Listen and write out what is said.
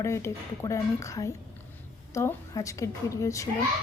এটা একটু করে আমি খাই। তো আজকের ভিডিও ছিল।